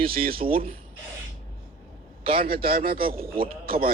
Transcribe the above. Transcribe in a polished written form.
40 การกระจายอำนาจก็หดเข้ามา